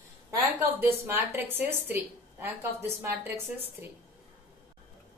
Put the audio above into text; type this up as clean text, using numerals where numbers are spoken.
Rank of this matrix is 3. Rank of this matrix is 3.